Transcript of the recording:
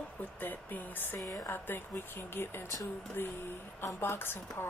With that being said, I think we can get into the unboxing part.